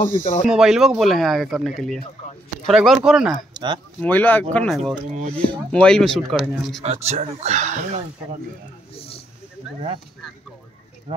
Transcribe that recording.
Mobile को बोले हैं आगे करने के लिए, थोड़ा गौर करो ना। मोबाइल आगे करना है गौर, मोबाइल में शूट करेंगे हम इसको। अच्छा रुक।